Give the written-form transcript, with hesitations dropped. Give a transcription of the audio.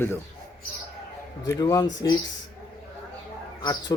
দাও। 016 48।